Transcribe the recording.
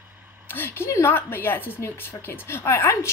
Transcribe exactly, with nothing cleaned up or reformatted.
Can you not? But yeah, it says nukes for kids. Alright, I'm.